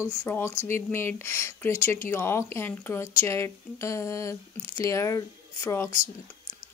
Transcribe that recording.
Frocks with made crochet yoke and crochet flare frocks.